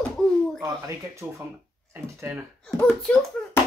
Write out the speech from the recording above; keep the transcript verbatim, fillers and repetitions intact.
Ooh. Oh, I did get two from Entertainer. Oh, two from.